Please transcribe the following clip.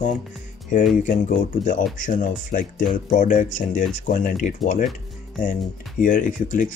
Here you can go to the option of like their products, and there is Coin98 wallet, and here if you click